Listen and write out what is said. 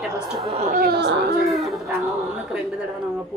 First பூ போட்டு கேட்டோம், சாமி வந்து கொடுத்துட்டாங்க. 1க்கு 2 தடவை நாங்கள் பூ.